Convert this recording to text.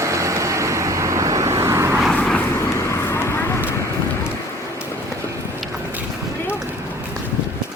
เร็ว